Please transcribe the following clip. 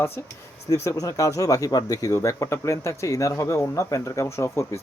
আছে, স্লিভসের পোর্শনে কাজ হবে, বাকি পার্ট দেখিয়ে দেবো। ব্যাক পার্টটা প্লেন থাকছে, ইনার হবে ওড়না, প্যান্টের কাপড় সহ 4 পিস।